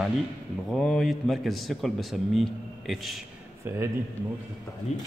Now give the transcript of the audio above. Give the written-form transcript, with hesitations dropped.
التعليق لغاية مركز الثقل بسميه H. فادي نقطة التعليق.